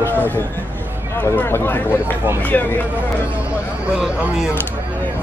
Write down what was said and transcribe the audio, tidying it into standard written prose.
United. What do you think about the performance today? Well, I mean,